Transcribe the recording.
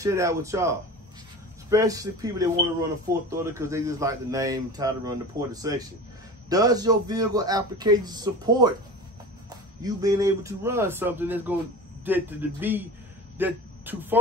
Share that with y'all. Especially people that want to run a 430 because they just like the name and try to run the ported section. Does your vehicle application support you being able to run something that's going to be that to